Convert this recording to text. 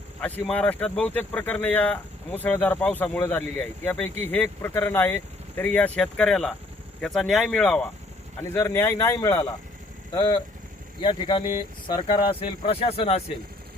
अशी महाराष्ट्रात बहुतेक प्रकरणे या मुसळधार पावसामुळे झालेली आहेत. यापैकी हे एक प्रकरण आहे. तरी या शेतकऱ्याला त्याचा न्याय मिळावा आणि जर न्याय नाही मिळाला तर या ठिकाणी सरकार असेल, प्रशासन असेल.